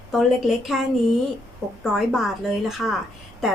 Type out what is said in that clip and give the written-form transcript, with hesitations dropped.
ต้นเล็กๆแค่นี้ 600 บาทเลยละค่ะ แต่